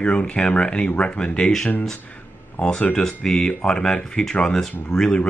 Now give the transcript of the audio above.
Your own camera, any recommendations? Also, just the automatic feature on this really,